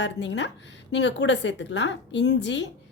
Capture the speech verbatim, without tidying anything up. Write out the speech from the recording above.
இருந்தீங்கன்னா நீங்கள் கூட சேர்த்துக்கலாம். இஞ்சி.